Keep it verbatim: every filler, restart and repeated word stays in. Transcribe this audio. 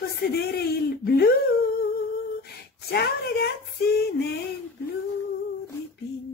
Possedere il blu. Ciao ragazzi, nel blu dipinto.